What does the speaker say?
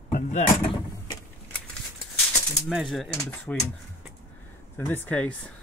And then we measure in between. So in this case,